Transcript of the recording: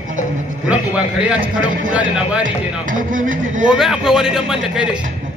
Kura uba, kare ya ci karan kura da labari kenan. Gobe akwai wani damban da kai da shi.